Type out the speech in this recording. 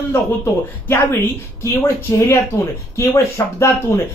होतो त्यावेळी केवळ चेहऱ्यातून, केवळ शब्दातून.